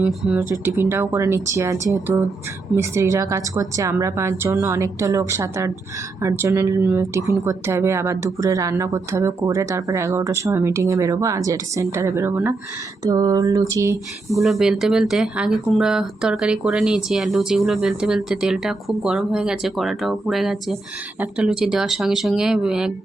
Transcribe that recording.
টিফিনটাও করে নিচ্ছি। আর যেহেতু মিস্ত্রিরা কাজ করছে, আমরা পাঁচজন, অনেকটা লোক, 7-8 জনের টিফিন করতে হবে, আবার দুপুরে রান্না করতে হবে, করে তারপরে 11টার সময় মিটিংয়ে বেরোবো। আজ এর সেন্টারে বেরোবো না। তো লুচিগুলো বেলতে বেলতে আগে কুমড়া তরকারি করে নিয়েছি, আর লুচিগুলো বেলতে বেলতে তেলটা খুব গরম হয়ে গেছে, কড়াটাও পুড়ে গেছে। একটা লুচি দেওয়ার সঙ্গে সঙ্গে এক।